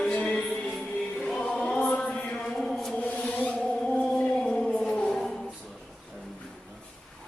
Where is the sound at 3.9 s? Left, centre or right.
Centre.